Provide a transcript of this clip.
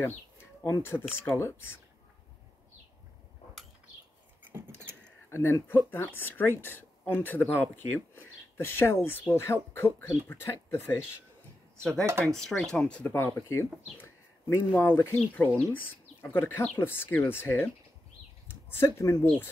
Onto the scallops, and then put that straight onto the barbecue. The shells will help cook and protect the fish, so they're going straight onto the barbecue. Meanwhile, the king prawns, I've got a couple of skewers here. Soak them in water.